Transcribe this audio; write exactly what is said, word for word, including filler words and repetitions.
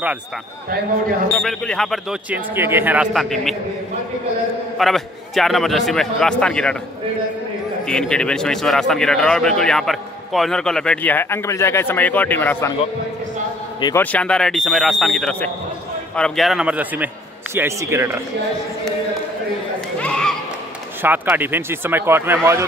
राजस्थान। तो बिल्कुल यहाँ पर दो चेंज किए गए हैं राजस्थान टीम में। और अब चार नंबर जर्सी में राजस्थान की रेडर, तीन के डिफेंस में इसमें राजस्थान की रेडर और बिल्कुल यहाँ पर कॉर्नर को लपेट लिया है, अंक मिल जाएगा इस समय एक और टीम राजस्थान को। एक और शानदार रेड इस समय राजस्थान की तरफ से। और अब ग्यारह नंबर जर्सी में सी आई सी के रेडर, सात का डिफेंस इस समय कोर्ट में मौजूद।